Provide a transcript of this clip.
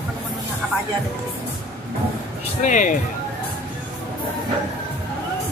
Menu-menunya apa aja ada di sini. Shrimp.